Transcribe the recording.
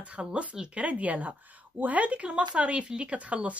تخلص الكرا ديالها، وهذيك المصاريف اللي كتخلص.